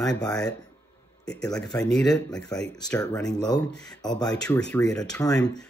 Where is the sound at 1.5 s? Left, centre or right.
Centre.